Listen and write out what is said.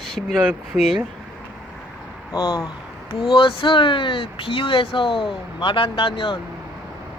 11월 9일 무엇을 비유해서 말한다면.